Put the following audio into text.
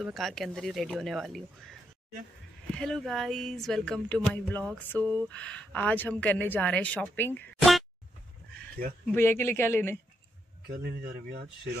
तो मैं कार के अंदर ही रेडी होने वाली हूँ। Hello guys, welcome to my vlog. So आज हम करने जा रहे हैं शॉपिंग। क्या? भैया के लिए क्या लेने? क्या लेने जा रहे हैं भैया आज?